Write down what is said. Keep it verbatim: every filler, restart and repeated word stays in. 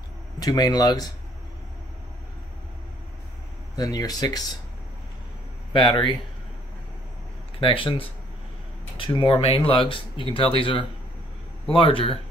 Two main lugs. Then your six battery connections. Two more main lugs. You can tell these are larger.